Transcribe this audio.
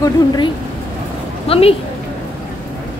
को ढूंढ रही मम्मी।